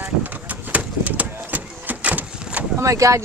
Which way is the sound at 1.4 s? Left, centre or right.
Right.